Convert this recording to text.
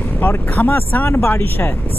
और घमासान बारिश है।